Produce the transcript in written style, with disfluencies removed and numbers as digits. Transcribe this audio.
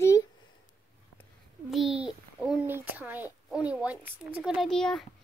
The only once is a good idea.